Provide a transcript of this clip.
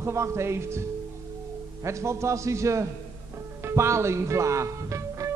Gewacht heeft. Het fantastische Palingvla.